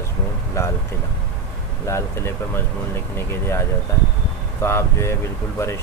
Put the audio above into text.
मज़मून लाल किला, लाल किले पर मज़मून लिखने के लिए आ जाता है। तो आप जो है बिल्कुल परेशान।